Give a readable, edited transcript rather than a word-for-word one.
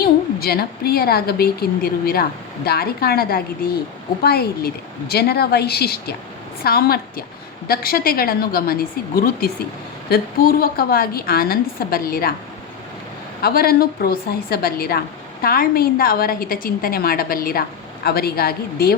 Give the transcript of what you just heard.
ನೀವು ಜನಪ್ರಿಯರಾಗಬೇಕೆಂದಿರುವಿರಾ? ದಾರಿ ಕಾಣದಾಗಿದೆಯೇ? ಉಪಾಯ ಇಲ್ಲಿದೆ. ಜನರ ವೈಶಿಷ್ಟ್ಯ, ಸಾಮರ್ಥ್ಯ, ದಕ್ಷತೆಗಳನ್ನು ಗಮನಿಸಿ, ಗುರುತಿಸಿ ಹೃತ್ಪೂರ್ವಕವಾಗಿ ಆನಂದಿಸಬಲ್ಲಿರಾ? ಅವರನ್ನು ಪ್ರೋತ್ಸಾಹಿಸಬಲ್ಲಿರಾ? ತಾಳ್ಮೆಯಿಂದ ಅವರ ಹಿತಚಿಂತನೆ ಮಾಡಬಲ್ಲಿರಾ? ಅವರಿಗಾಗಿ.